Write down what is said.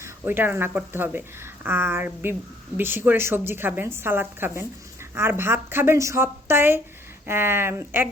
ওইটা রান্না করতে হবে। আর বেশি করে সবজি খাবেন, সালাদ খাবেন, আর ভাত খাবেন সপ্তাহে এক।